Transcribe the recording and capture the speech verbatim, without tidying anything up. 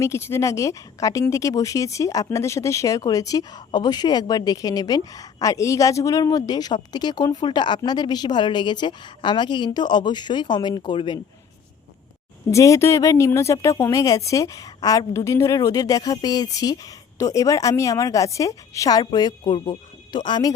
আমি কিছুদিন আগে কাটিং থেকে বসিয়েছি, আপনাদের সাথে শেয়ার করেছি, অবশ্যই একবার দেখে নেবেন। আর এই গাছগুলোর মধ্যে সবথেকে কোন ফুলটা আপনাদের বেশি ভালো লেগেছে আমাকে কিন্তু অবশ্যই কমেন্ট করবেন। যেহেতু এবার নিম্নচাপটা কমে গেছে আর দুদিন ধরে রোদের দেখা পেয়েছি, তো এবার আমি আমার গাছে সার প্রয়োগ করব। তো আমি।